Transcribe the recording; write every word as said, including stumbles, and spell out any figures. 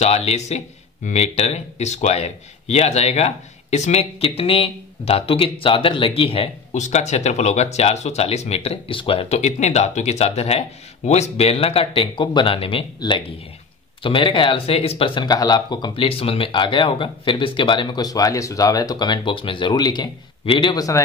चालीस metre square ये आ जाएगा। इसमें कितनी धातु की चादर लगी है उसका क्षेत्रफल होगा चार सौ चालीस मीटर स्क्वायर। तो इतनी धातु की चादर है वो इस बेलनाकार टैंक को बनाने में लगी है। तो मेरे ख्याल से इस प्रश्न का हल आपको कंप्लीट समझ में आ गया होगा। फिर भी इसके बारे में कोई सवाल या सुझाव है तो कमेंट बॉक्स में जरूर लिखें। वीडियो पसंद आए।